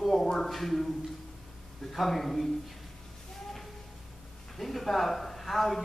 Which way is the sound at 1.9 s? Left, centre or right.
Centre.